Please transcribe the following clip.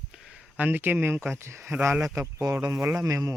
అందుకే మేము రాలేకపోవడం వల్ల మేము.